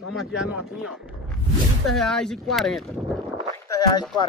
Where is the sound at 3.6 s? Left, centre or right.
Centre.